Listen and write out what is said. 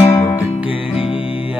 Lo que quería.